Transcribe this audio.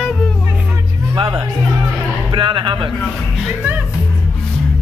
Lather. Banana hammock.